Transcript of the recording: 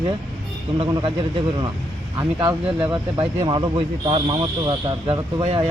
তোমরা কোনো কাজে রাজ্য করো না। আমি কাজ দিয়ে লেবাতে বাইতে মাঠও বইছি, তার মামাতো বা তার জ্যাঠাতো ভাই।